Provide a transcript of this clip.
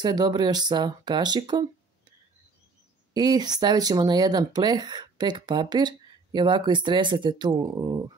Sve dobro još sa kašikom. I stavit ćemo na jedan pleh, pek papir i ovako istresete tu.